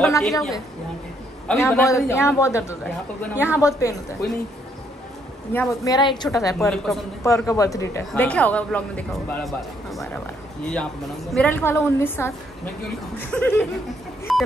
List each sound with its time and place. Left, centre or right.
0.1 s a man's voice: centre
5.5 s a man's voice: centre
7.2 s a man's voice: centre
14.3 s a sound: centre